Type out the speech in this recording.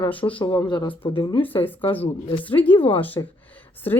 Хорошо, що вам зараз подивлюся і скажу. Серед ваших.